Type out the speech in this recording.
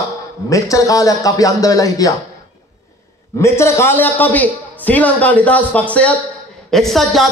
මෙච්චර කාලයක් අපි අන්ධ වෙලා හිටියා. මෙච්චර කාලයක් අපි ශ්‍රී ලංකා නිදහස් පක්ෂයත් එක්සත්.